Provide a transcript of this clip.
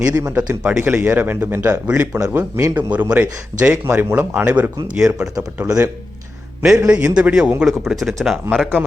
நீதிமன்றத்தின் படிகளை ஏற வேண்டும் என்ற விழிப்புணர்வு மீண்டும் ஒருமுறை ஜெயக்குமாரி மூலம் அனைவருக்கும் ஏற்படுத்தப்பட்டுள்ளது. நேர்களே, இந்த வீடியோ உங்களுக்கு பிடிச்சிருந்துச்சுன்னா மறக்காம